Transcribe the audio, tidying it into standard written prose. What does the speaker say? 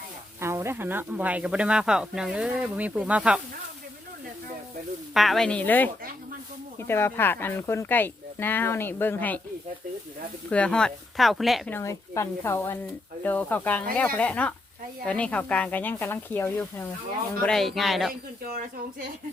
เอาเด้อหั่นเนาะบ่ให้ก็บ่ได้มาเผาพี่น้องเอ้ยบ่มีผู้มาเผา ปะไว้นี่เลย มีแต่ว่าผักอันคนใกล้หน้าเฮานี่เบิ่งให้ เพื่อฮอดเท่าพุ่นแหละพี่น้องเอ้ยปั่นเข้าอันโดเข้ากลางแล้วพุ่นแหละเนาะตอนนี้เข้ากลางก็ยังกำลังเคียวอยู่พี่น้องเอ้ยยังบ่ได้ง่ายดอก ขึ้นจอละชงเช